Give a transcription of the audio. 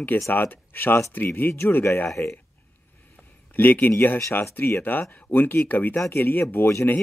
के साथ शास्त्री भी जुड़ गया है। लेकिन यह शास्त्रीयता उनकी कविता के लिए बोझ नहीं।